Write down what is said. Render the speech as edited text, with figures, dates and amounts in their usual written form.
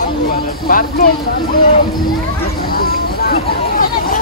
Parblog.